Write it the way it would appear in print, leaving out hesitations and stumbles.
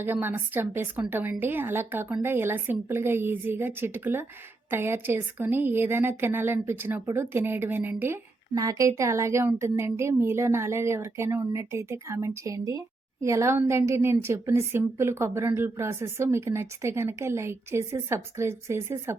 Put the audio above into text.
మనసు చంపేసుకుంటామండి. అలా కాకుండా ఇలా సింపుల్గా ఈజీగా చిటికలో తయారు చేసుకుని ఏదైనా తినాలనిపించినప్పుడు తినేయడమేనండి. నాకైతే అలాగే ఉంటుందండి. మీలో నాలాగా ఎవరికైనా ఉన్నట్టయితే కామెంట్ చేయండి. ఎలా ఉందండి నేను చెప్పిన సింపుల్ కొబ్బరి ఉండల ప్రాసెస్? మీకు నచ్చితే కనుక లైక్ చేసి సబ్స్క్రైబ్ చేసి.